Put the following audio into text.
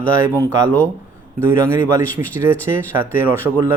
সাদা এবং কালো দুই রঙেরই বালিশ মিষ্টি রয়েছে, সাথে রসগোল্লা।